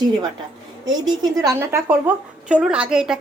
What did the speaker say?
জিরে বাটা, এই দিয়ে কিন্তু রান্নাটা করব। চলুন আগে এটা।